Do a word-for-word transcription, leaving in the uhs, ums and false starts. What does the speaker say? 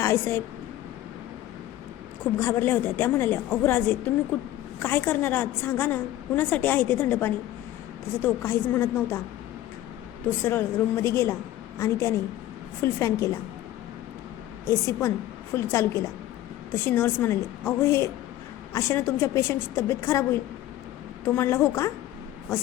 आईसाहेब खूप घाबरल्या होत्या. त्या म्हणाल्या, अहो राजे, तुम्ही कुठ काय करणार आहात सांगा ना, कुणासाठी आहे ते थंड पाणी? तसं तो काहीच म्हणत नव्हता. तो सरळ रूममध्ये गेला आणि त्याने फुल फॅन केला, ए सी पण फुल चालू केला. तशी नर्स म्हणाली, अहो हे अशानं तुमच्या पेशंटची तब्येत खराब होईल. तो म्हणला, हो का? असं.